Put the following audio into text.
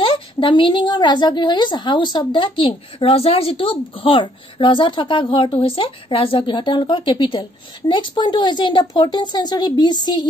The meaning of Rajgriha is house of the king. ৰজাৰ যিটো ঘৰ, ৰজা থকা ঘৰটো হৈছে ৰাজগৃহ, তেওঁলোকৰ কেপিটেল। নেক্সট পইণ্টটো হৈছে, in the 14th century BCE.